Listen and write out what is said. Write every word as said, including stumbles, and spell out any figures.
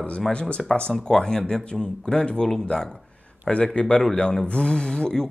Imagina você passando correndo dentro de um grande volume d'água. Faz aquele barulhão, né? E o